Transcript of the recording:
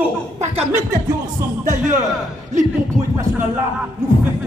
Pa ka met tèt yo ansanm. Dayè, li bon pou ekip nasyonal la, nou fèk.